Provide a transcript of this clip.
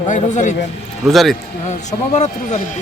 ভাই, রোজার ঈদ। রোজার ঈদ। হ্যাঁ, শবেবরাত রোজার ঈদ।